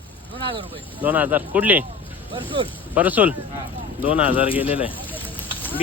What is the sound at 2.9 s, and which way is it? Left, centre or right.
Speech, centre.